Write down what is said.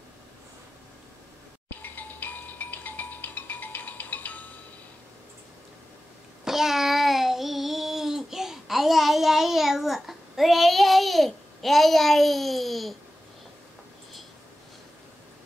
Yeah.